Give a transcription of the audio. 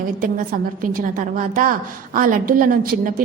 నైవేద్యంగా సమర్పించిన తర్వాత ఆ లడ్డూలను చిన్న.